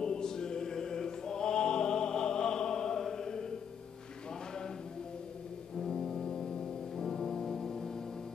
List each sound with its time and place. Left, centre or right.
0.0 s choir: centre
5.8 s music: centre